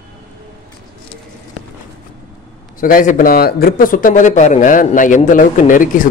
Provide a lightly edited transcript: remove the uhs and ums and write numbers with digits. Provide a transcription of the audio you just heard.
So guys, இப்போ நான் கிரிப்பை சுற்றும் போதே பாருங்கள், நான் எந்த அளவுக்கு நெருக்கி.